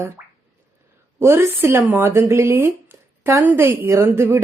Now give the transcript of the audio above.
ஒரு சில மாதங்களிலேயே தந்தை இறந்துவிட.